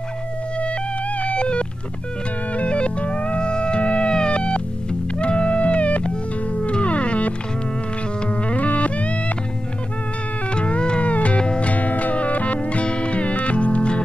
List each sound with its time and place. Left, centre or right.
0.6 s music: left
10.5 s music: left
11.7 s music: left